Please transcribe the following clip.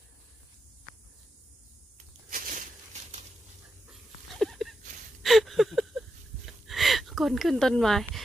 คนขึ้นต้นไม้